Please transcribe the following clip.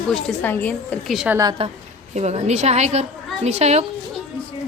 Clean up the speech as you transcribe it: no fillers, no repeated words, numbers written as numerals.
गोष्टी सांगेन. तर किशाला आता हे बघा, निशा हाय कर, निशा योग.